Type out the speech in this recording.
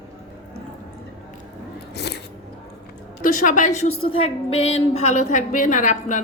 তো সবাই সুস্থ থাকবেন, ভালো থাকবেন, আর আপনার।